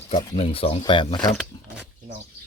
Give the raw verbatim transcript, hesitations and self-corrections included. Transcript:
กับหนึ่งสองแปดนะครับ พี่น้อง